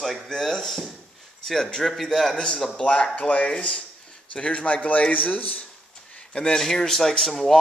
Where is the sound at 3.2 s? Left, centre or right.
Left.